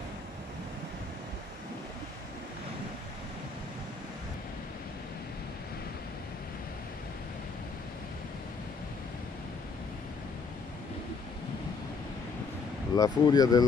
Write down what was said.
La furia del